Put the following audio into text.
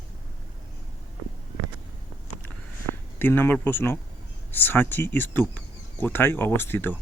3 নম্বর প্রশ্ন, সাঁচি স্তূপ কোথায় অবস্থিত?